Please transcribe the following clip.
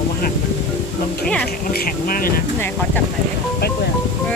อาหารมันแข็งมันแข็งมากเลยนะ ไหนขอจับหน่อย เป๊กเลยอะ